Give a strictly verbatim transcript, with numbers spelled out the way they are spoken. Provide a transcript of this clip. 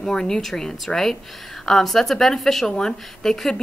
More nutrients, right? Um, so that's a beneficial one. They could be.